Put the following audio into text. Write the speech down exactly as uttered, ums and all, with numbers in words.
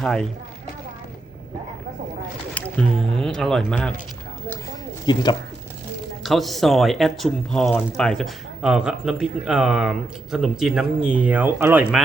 ทย อืมอร่อยมาก กินกับข้าวซอยแอดชุมพรไปก็เอ่อน้ำพริกเอ่อขนมจีนน้ำเงี้ยว อร่อยมาก